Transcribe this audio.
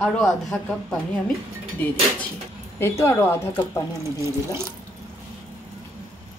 আরও আধা কাপ পানি আমি দিয়ে দিচ্ছি। এই তো আরও আধা কাপ পানি আমি দিয়ে দিলাম।